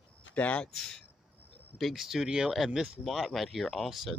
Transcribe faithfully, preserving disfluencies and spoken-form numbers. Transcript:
That big studio and this lot right here also.